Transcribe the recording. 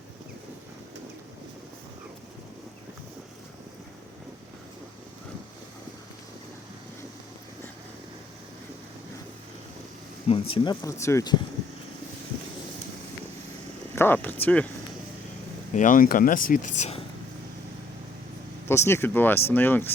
Млинці не працюють. Кава працює. Ялинка не світиться. То сніг відбивається, на ялинка.